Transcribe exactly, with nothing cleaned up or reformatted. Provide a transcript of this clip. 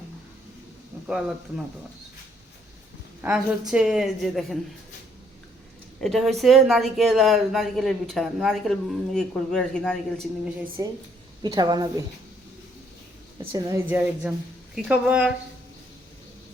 কয়া লাগতো না তোমার। আর হচ্ছে যে দেখেন, এটা হয়েছে নারিকেল আর নারিকেলের পিঠা। নারিকেল ইয়ে করবে আর কি, নারিকেল চিনি মিশাইছে, পিঠা বানাবে। আচ্ছা, এই যে আরেকজন, কি খবর?